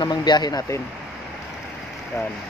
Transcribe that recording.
Namang biyahe natin. Yan.